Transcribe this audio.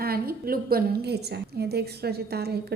आणि लूप बनवून घ्यायचा आहे. यात एक्स्ट्राचे तार हे.